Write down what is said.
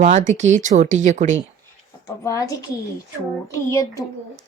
అపవాదికి చోటియ్యకుడి. అపవాదికి చోటు ఇయ్యొద్దు.